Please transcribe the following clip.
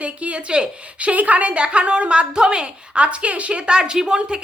দেখিয়েছে, সেইখানে দেখানোর মাধ্যমে আজকে সে তার জীবন থেকে।